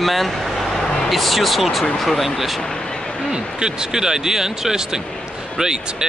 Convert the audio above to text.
Man, it's useful to improve English. Good idea, interesting. Right.